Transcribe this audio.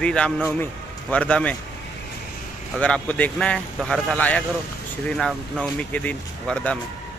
श्री रामनवमी वर्धा में अगर आपको देखना है तो हर साल आया करो श्री रामनवमी के दिन वर्धा में।